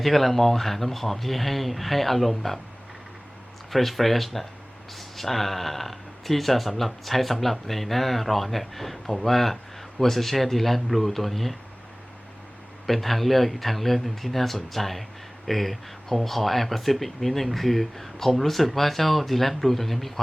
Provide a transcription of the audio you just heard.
ที่กำลังมองหาน้ำหอมที่ให้อารมณ์แบบ fresh fresh นะ ที่จะสำหรับใช้สำหรับในหน้าร้อนเนี่ย ผมว่า Versace Dylan Blue ตัวนี้ เป็นทางเลือกอีกทางเลือกหนึ่งที่น่าสนใจ เออ ผมขอแอบกระซิบอีกนิดนึงคือ ผมรู้สึกว่าเจ้า Dylan Blue ตัวนี้มีความ